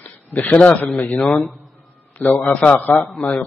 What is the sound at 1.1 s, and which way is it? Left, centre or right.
Speech, centre.